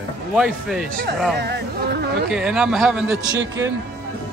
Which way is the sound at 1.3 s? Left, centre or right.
Right.